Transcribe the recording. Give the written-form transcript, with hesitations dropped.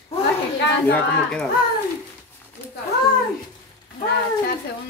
Mira cómo queda. Para echarse un.